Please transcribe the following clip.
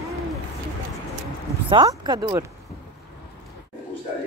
Nu, saka dur.